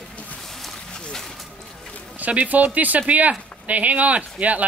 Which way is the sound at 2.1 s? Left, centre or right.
Right.